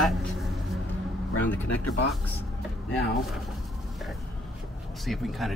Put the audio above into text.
Around the connector box. Now, see if we can kind of